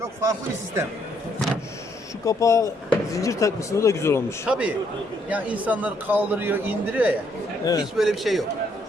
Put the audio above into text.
Çok farklı bir sistem. Şu kapağı zincir takmışsın, o da güzel olmuş. Tabii. Yani insanları kaldırıyor, indiriyor ya. Evet. Hiç böyle bir şey yok.